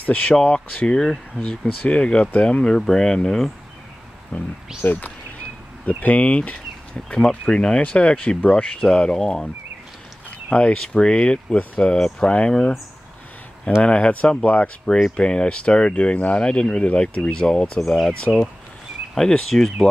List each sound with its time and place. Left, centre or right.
0.0 s speech: left
0.9 s speech: centre
1.8 s speech: left
2.6 s speech: centre
4.3 s speech: left
4.8 s speech: left
5.9 s speech: left
7.2 s speech: centre
8.4 s speech: left
8.7 s speech: centre
10.5 s speech: left
13.8 s speech: left
19.1 s speech: centre